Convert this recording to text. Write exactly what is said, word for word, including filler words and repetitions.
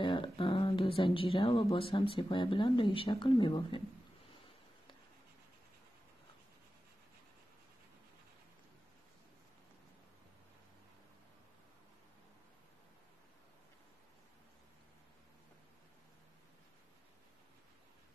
دو زنجیره و باز هم سه پایه بلند به این شکل میبافیم.